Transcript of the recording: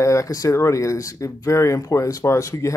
Like I said earlier, it's very important as far as who you